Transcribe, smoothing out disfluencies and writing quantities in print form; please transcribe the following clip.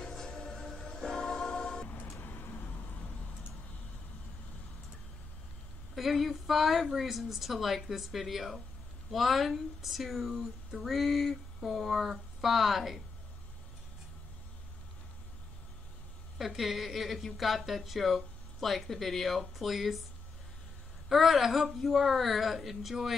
I give you 5 reasons to like this video. 1, 2, 3, 4, 5. Okay, if you got that joke, like the video, please. Alright, I hope you are enjoying.